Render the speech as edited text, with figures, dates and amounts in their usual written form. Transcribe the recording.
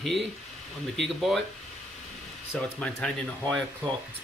Here on the Gigabyte, so it's maintaining a higher clock, it's